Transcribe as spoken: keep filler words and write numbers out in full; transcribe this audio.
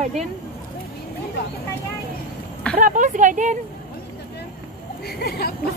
Garden. Raffles Garden.